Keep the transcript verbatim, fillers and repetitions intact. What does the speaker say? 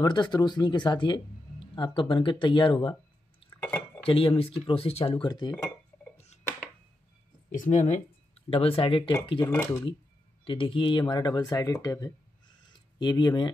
ज़बरदस्त रोशनी के साथ ये आपका बनकर तैयार होगा। चलिए हम इसकी प्रोसेस चालू करते हैं। इसमें हमें double sided tape की ज़रूरत होगी। तो देखिए ये हमारा double sided tape है, ये भी हमें।